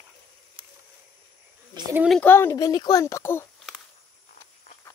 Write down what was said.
Basta di mo ning kuhaon, di ba ni kuhan pa ko.